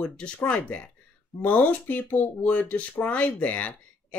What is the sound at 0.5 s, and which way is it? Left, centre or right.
Speech, centre.